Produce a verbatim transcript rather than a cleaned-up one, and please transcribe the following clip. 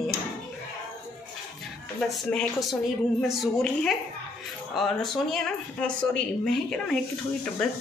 तो बस महक और सोनी रूम में सो रही है। और सोनी है ना, सॉरी महक है ना, महक की थोड़ी तबीयत।